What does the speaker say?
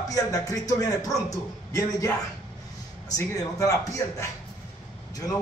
Pierdas, Cristo viene pronto, viene ya. Así que no te la pierdas. Yo no.